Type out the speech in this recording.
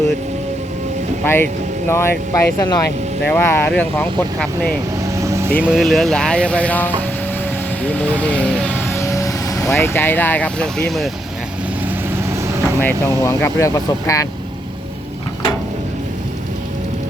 ด ไปน้อยไปซะหน่อย แต่ว่าเรื่องของคนขับนี่ ฝีมือเหลือหลายไปพี่น้อง ฝีมือนี่ ไว้ใจได้ครับเรื่องฝีมือนะ ไม่ต้องห่วงครับเรื่องประสบการณ์